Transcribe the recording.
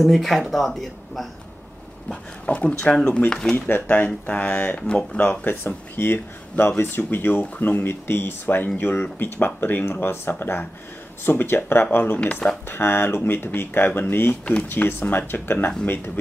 នីខេត្តបន្តទៀតបាទ។ បាទ អរគុណច្រើនលោកមេធាវីដែលតែងតែមកផ្ដល់កិច្ចសម្ភាសដល់វិទ្យុវិយោក្នុងនីតិស្វែងយល់ពីច្បាប់រៀងរាល់សប្តាហ៍។ សូមបញ្ជាក់ប្រាប់អស់លោកអ្នកស្ដាប់ថា លោកមេធាវីកែវនីគឺជាសមាជិកគណៈមេធាវី។